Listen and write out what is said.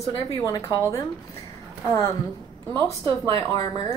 Whatever you want to call them. Most of my armor